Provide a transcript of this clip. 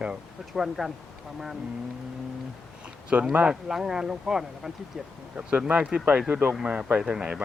ครับ ก็ชวนกันประมาณ ส่วนมาก หลังงานหลวงพ่อเนี่ยวันที่7 ครับส่วนมากที่ไปธุดงค์มาไปทางไหนบ้าง